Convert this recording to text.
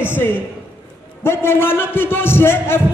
Ìsìn gbogbo wa ló kí tó ṣe é fún.